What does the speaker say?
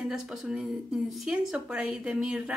Tendrás pues un incienso por ahí de mirra.